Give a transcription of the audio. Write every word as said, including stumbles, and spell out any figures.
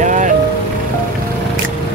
Yan.